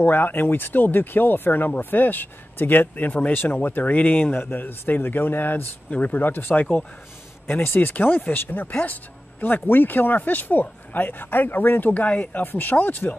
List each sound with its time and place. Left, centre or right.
0.0 s speech: left
5.9 s speech: left
12.4 s speech: left